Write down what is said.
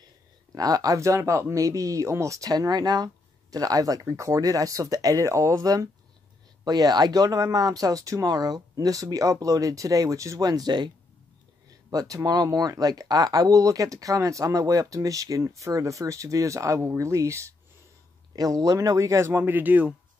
And I've done about maybe almost 10 right now that I've, like, recorded. I still have to edit all of them. But yeah, I go to my mom's house tomorrow, and this will be uploaded today, which is Wednesday. But tomorrow morning, like, I will look at the comments on my way up to Michigan for the first two videos I will release. And let me know what you guys want me to do.